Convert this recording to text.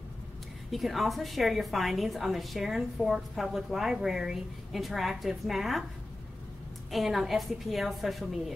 You can also share your findings on the Sharon Forks Public Library interactive map and on FCPL social media.